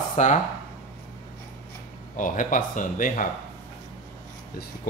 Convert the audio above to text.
Passar, ó, repassando bem rápido. Ver se ficou.